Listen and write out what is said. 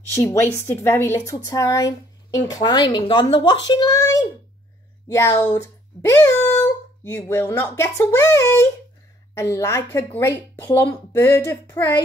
She wasted very little time in climbing on the washing line, yelled, "Bill, you will not get away." And like a great plump bird of prey,